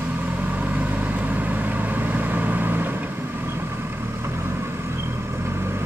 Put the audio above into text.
(no speech)